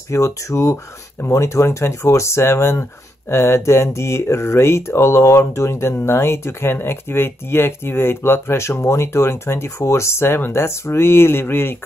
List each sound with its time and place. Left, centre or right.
0.1 s speech: left